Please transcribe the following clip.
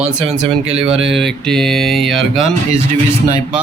177 ক্যালিবারের একটি airgun, HDB sniper.